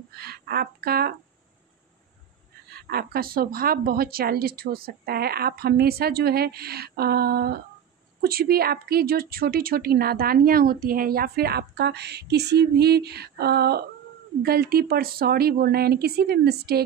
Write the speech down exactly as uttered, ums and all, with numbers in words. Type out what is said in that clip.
आपका आपका स्वभाव बहुत चाइल्डिश हो सकता है। आप हमेशा जो है आ, कुछ भी आपकी जो छोटी छोटी नादानियाँ होती हैं या फिर आपका किसी भी आ, गलती पर सॉरी बोलना, यानी किसी भी मिस्टेक।